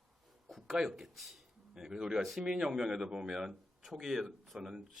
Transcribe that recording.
국가였겠지. 예, 그래서 우리가 시민혁명에도 보면 초기에서는.